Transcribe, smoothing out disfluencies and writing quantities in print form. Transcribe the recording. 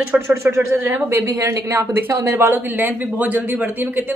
छोटे छोटे छोटे छोटे से जो है वो बेबी हेयर निकले, आपको देखें। और मेरे बालों की लेंथ भी बहुत जल्दी बढ़ती है। मैं कितनी